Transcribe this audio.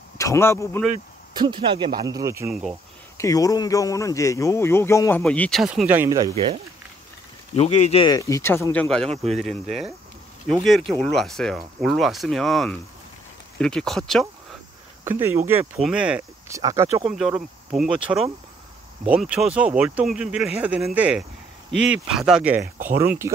정화 부분을 튼튼하게 만들어 주는 거. 요런 경우는 이제 요 경우 한번 2차 성장입니다. 요게 이제 2차 성장 과정을 보여드리는데, 요게 이렇게 올라왔어요. 올라왔으면 이렇게 컸죠? 근데 요게 봄에 아까 조금 전에 본 것처럼 멈춰서 월동 준비를 해야 되는데, 이 바닥에 거름기가